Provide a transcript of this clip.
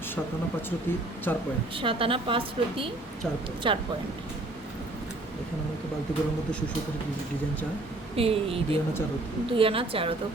7 আনা 5 রতি 4 পয়েন্ট। 7 আনা 5 রতি 4 পয়েন্ট। 4 পয়েন্ট। এখানে অনেকে বালতি করার মধ্যে সুসুপারি ডিজাইন চায়। এই 2 আনা 4 রতি। 2 আনা 4 রতি।